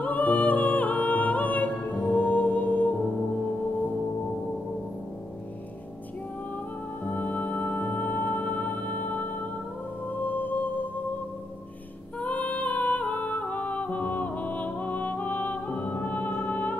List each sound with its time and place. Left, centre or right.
0.0 s music: left
7.1 s music: left
12.2 s music: left